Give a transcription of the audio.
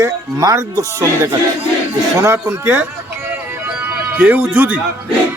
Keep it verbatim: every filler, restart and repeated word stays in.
মার্গদর্শন দেখাচ্ছে যে সনাতনকে কেউ যদি।